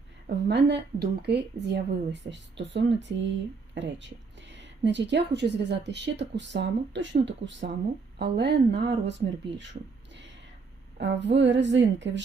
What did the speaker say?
В мене думки з'явилися стосовно цієї речі. Значить, я хочу зв'язати ще таку саму, точно таку саму, але на розмір більшу. В резинки вже.